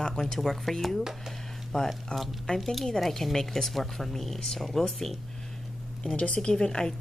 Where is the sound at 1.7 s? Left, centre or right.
Centre.